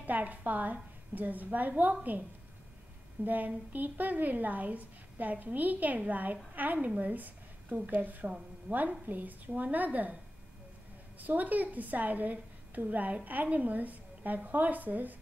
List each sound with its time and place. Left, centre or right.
0.0 s a woman's voice: right
3.3 s a woman's voice: right
11.1 s a woman's voice: right